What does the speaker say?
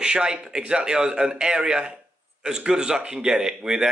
Shape exactly an area as good as I can get it